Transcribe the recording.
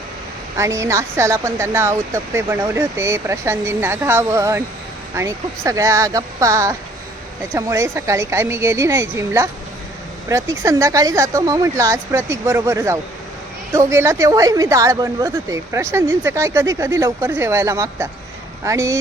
आणि नाश्त्याला पण त्यांना उत्तप्पे बनवले होते, प्रशांतजींना घावण आणि खूप सगळ्या गप्पा. त्याच्यामुळे सकाळी काय मी गेली नाही जिमला. प्रतीक संध्याकाळी जातो, मग म्हटलं आज प्रतीक बरोबर जाऊ. तो गेला तेव्हाही मी डाळ बनवत होते. प्रशांतजींचं काय, कधी कधी लवकर जेवायला मागतात आणि.